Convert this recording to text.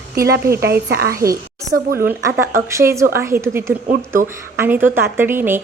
तिला भेटायचं आहे. असं बोलून आता अक्षय जो आहे तो तिथून उठतो आणि तो तातडीने.